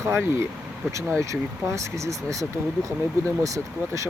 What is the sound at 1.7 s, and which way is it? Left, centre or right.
Speech, right.